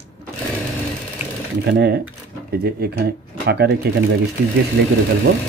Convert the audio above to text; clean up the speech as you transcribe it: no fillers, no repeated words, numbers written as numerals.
এখানে এই যে এখানে ফাঁকা রেখে এখানে ব্যাক স্টিচ দিয়ে সেলাই করে ফেলবো।